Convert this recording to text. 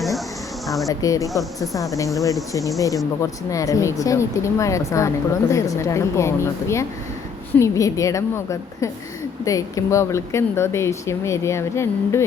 അവിടെ കയറി കുറച്ച് സാധനങ്ങൾ മേടിച്ചു. ഇനി വരുമ്പോൾ കുറച്ച് നേരം വൈകുമല്ലോ. അനിയത്തിയും വഴക്ക് സാധനങ്ങളൊക്കെ മേടിച്ചിട്ടാണ് പോകുന്നത്. നിവേദ്യയുടെ മുഖത്ത് തേക്കുമ്പോൾ അവൾക്ക് എന്തോ ദേഷ്യം വരിക. അവർ രണ്ടുപേരും.